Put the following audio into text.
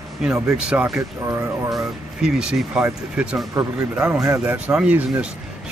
You know, big socket or a PVC pipe that fits on it perfectly, but I don't have that, so I'm using this.